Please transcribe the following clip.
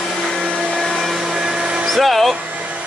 So,